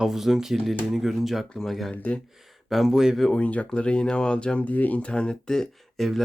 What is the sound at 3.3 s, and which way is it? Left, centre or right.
Speech, left.